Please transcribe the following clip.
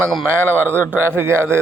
நாங்கள் மேலே வர்றது டிராஃபிக் அது.